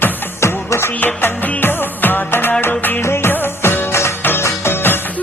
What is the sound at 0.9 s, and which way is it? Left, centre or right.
Music, left.